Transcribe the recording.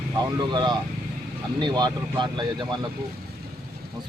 టౌన్లో గల అన్ని వాటర్ ప్లాంట్ల యజమానులకు.